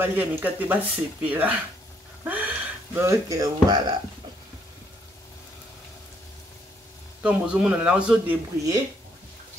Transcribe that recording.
Balia mikate, basepela. Donc voilà, comme bozomona, nazodébrouiller.